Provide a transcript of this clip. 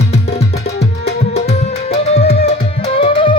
(no speech)